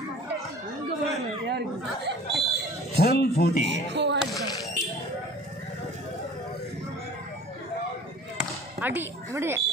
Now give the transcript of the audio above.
12-14. அடி முடிய.